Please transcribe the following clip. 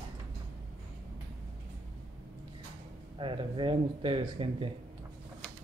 A ver, vean ustedes, gente.